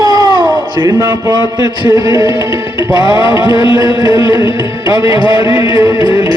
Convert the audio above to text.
চেনা পথ ছেড়ে পা ফেলে ফেলে আমি হারিয়ে ফেলে।